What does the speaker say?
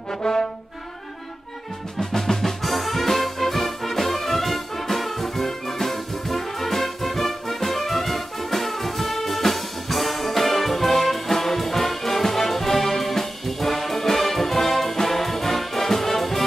(no speech)